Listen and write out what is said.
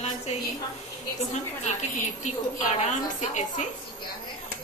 चाहिए। तो हम एक एक लिट्टी को आराम से ऐसे।